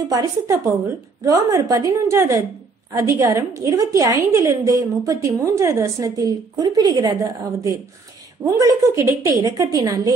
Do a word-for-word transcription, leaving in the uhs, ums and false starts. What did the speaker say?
பரிசுத்த பவுல் ரோமர் பதினொன்றாவது அதிகாரம் இருபத்தி ஐந்திலிருந்து முப்பத்தி மூன்றாவது வசனத்தில் குறிப்பிடுகிறதாவது, உங்களுக்கு கிடைத்த இரக்கத்தினாலே.